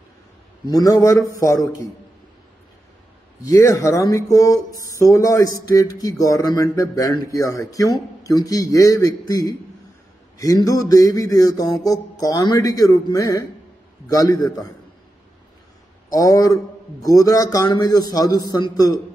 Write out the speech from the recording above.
मुनव्वर फारूकी, ये हरामी को 16 स्टेट की गवर्नमेंट ने बैन किया है। क्यों? क्योंकि ये व्यक्ति हिंदू देवी देवताओं को कॉमेडी के रूप में गाली देता है और गोधरा कांड में जो साधु संत